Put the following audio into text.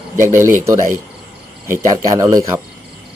อยากได้เลขตัวใด ให้จัดการเอาเลยครับ